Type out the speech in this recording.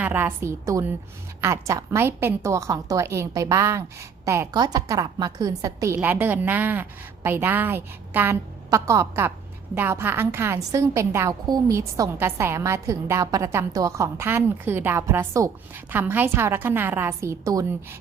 ราศีตุลอาจจะไม่เป็นตัวของตัวเองไปบ้าง แต่ก็จะกลับมาคืนสติและเดินหน้าไปได้ การประกอบกับดาวพระอังคารซึ่งเป็นดาวคู่มิตรส่งกระแสมาถึงดาวประจำตัวของท่าน คือดาวพระศุกร์ทำให้ชาวลัคนาราศีตุล